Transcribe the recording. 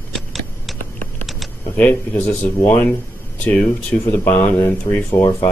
Okay, because this is 1, 2, 2 for the bond, and then 3, 4, 5,